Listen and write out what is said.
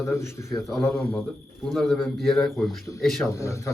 Kadar düştü fiyatı. Alan olmadı. Bunları da ben bir yere koymuştum. Eş aldılar.